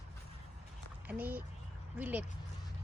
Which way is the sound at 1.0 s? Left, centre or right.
Centre.